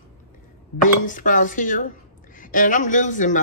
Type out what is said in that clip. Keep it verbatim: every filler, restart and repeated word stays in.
Bean sprouts here. And I'm losing my